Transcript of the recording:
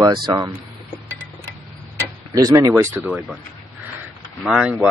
Was there's many ways to do it, but mine